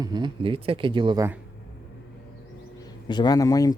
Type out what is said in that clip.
Угу, дивіться, яке ділове. Живе на моїм.